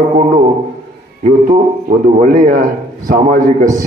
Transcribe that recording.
ಮಾಡಿಕೊಂಡು ಇವತ್ತು ಒಂದು ಒಳ್ಳೆಯ ಸಾಮಾಜಿಕ.